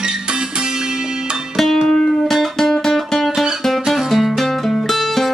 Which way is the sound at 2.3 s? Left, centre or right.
Centre.